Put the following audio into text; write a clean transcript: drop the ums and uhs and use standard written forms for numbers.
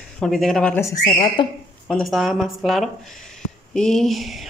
Olvidé grabarles hace rato, cuando estaba más claro. Y